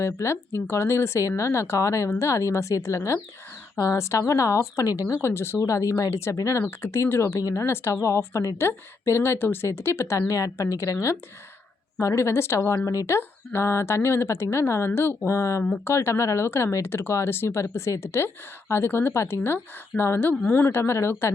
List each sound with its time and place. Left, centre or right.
0.0 s a woman's voice: left
5.0 s a woman's voice: left
10.2 s a woman's voice: left
13.1 s a woman's voice: left